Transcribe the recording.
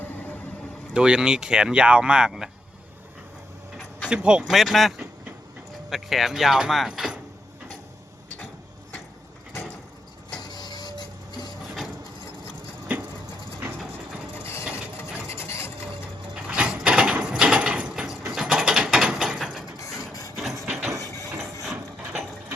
ดูอย่างนี้แขนยาวมากนะ 16 เมตรนะ แต่แขนยาวมาก